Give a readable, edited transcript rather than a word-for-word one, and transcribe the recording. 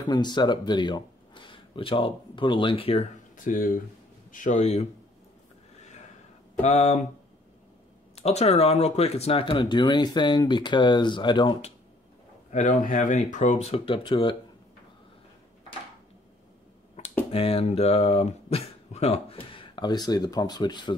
Blichmann setup video, which I'll put a link here to show you. I'll turn it on real quick. It's not going to do anything because I don't have any probes hooked up to it. And well, obviously the pump switch for